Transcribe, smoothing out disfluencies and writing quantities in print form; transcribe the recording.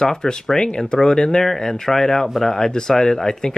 Softer spring and throw it in there and try it out, but I decided I think